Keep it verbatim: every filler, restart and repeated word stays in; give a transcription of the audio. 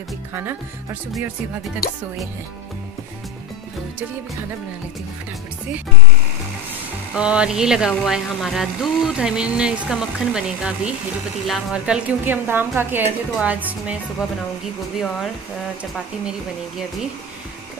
अभी खाना, और सुबह और शिवा अभी तक सोए हैं, तो चलिए अभी खाना बना लेती हूँ फटाफट से। और ये लगा हुआ है हमारा दूध, I mean इसका मक्खन बनेगा अभी, ये जो पतीला। और कल क्योंकि हम धाम खा के आए थे तो आज मैं सुबह बनाऊंगी गोभी और चपाती मेरी बनेगी अभी।